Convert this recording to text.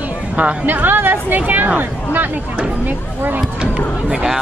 Huh? No, oh, that's Nick Allen. No. Not Nick Allen. Nick Worthington. Nick Allen.